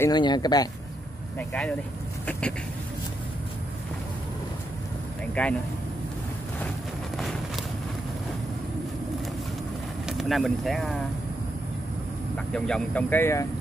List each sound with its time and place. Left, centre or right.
0.0 s speech: centre
1.5 s speech: centre
5.3 s speech: centre
10.0 s speech: centre
12.5 s speech: centre